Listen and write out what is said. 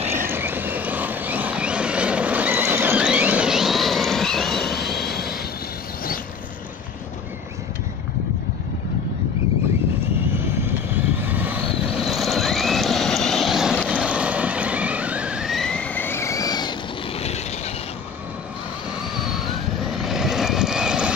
(no speech)